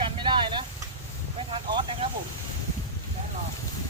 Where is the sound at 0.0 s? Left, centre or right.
Centre.